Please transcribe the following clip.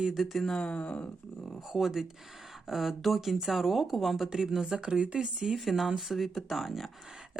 Дитина ходить. До кінця року вам потрібно закрити всі фінансові питання.